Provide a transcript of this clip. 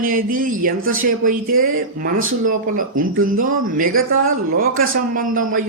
అనేది ఎంతసేపు అయితే మనసు లోపల ఉంటుందో మిగతా లోక సంబంధమై.